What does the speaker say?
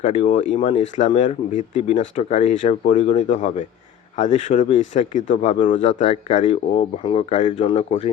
ও ঈমান ইসলামের ভিত্তি বিনষ্টকারী হিসেবে পরিগণিত হবে। হাদিস শরীফে ইচ্ছাকৃতভাবে রোজা ত্যাগকারী ও ভঙ্গকারীর জন্য কঠিন।